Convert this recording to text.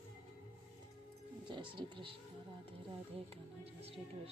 Jai Shri Krishna, Radhe Radhe Kanha, Jai Shri Krishna.